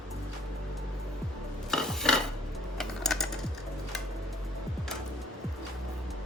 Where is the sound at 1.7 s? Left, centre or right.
Centre.